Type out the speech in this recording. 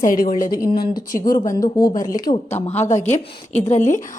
ಸೈಡಿಗೆ ಒಳ್ಳೆಯದು, ಇನ್ನೊಂದು ಚಿಗುರು ಬಂದು ಹೂ ಬರಲಿಕ್ಕೆ ಉತ್ತಮ. ಹಾಗಾಗಿ ಇದರಲ್ಲಿ.